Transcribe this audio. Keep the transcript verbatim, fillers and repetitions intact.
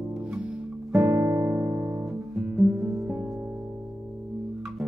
(no speech)